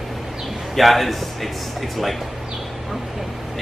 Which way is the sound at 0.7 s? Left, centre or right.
Centre.